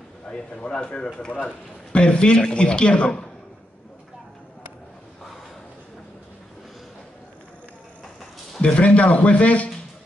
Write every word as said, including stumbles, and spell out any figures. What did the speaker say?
Ahí el femoral, Pedro, el femoral. Perfil izquierdo. De frente a los jueces.